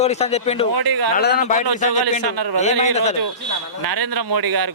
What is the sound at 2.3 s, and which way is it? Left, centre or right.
Speech, right.